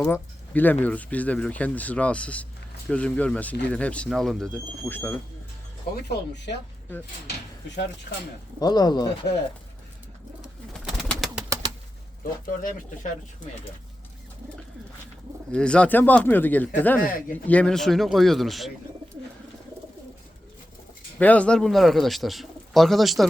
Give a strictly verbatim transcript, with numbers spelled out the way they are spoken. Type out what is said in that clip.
Baba bilemiyoruz. Biz de biliyoruz. Kendisi rahatsız. Gözüm görmesin, gidin hepsini alın dedi kuşları. Covid olmuş ya. Dışarı çıkamıyor. Allah Allah. Doktor demiş dışarı çıkmayacağım. E, zaten bakmıyordu gelip de değil mi? Yemini suyunu koyuyordunuz. Beyazlar bunlar arkadaşlar. Arkadaşlar.